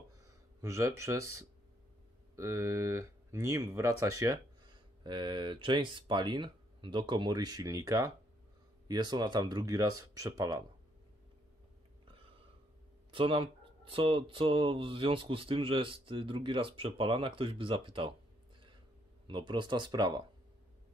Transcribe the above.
Że przez nim wraca się część spalin do komory silnika. Jest ona tam drugi raz przepalana. Co w związku z tym, że jest drugi raz przepalana, ktoś by zapytał? No prosta sprawa.